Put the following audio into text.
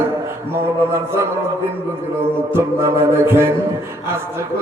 মাওলানা Jalaluddin Rumi রহমতুল্লাহ লেখেন, আস্তে।